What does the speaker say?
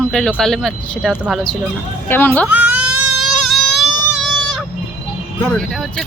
লোকালে সেটা অত ভালো ছিল না। কেমন গো? এটা হচ্ছে।